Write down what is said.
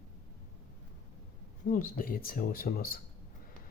Ну, здається, ось у нас.